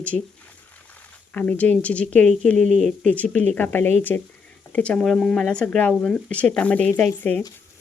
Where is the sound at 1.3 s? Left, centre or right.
Centre.